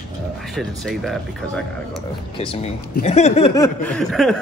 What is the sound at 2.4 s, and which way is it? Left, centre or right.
Speech, centre.